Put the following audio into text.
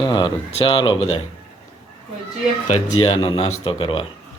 સારું, ચાલો બધાય ભજીયાનો નાસ્તો કરવા.